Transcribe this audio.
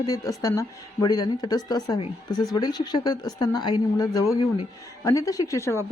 देत असताना वडिलांनी तटस्थ असावे. तसेच वडील शिक्षा करत असताना आईने मुलास जवळ घेऊ नये, अन्यथा शिक्षेच्या.